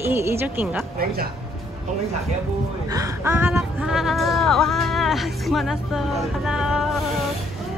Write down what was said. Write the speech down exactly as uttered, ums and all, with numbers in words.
이, 이조끼인가? 檸茶，凍檸茶幾多杯？ 아, hello. 아, 와, 수고 많았어. Hello.